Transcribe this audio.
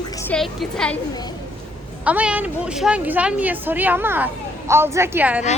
Şey güzel mi? Ama yani bu şu an güzel mi diye soruyor ama alacak yani.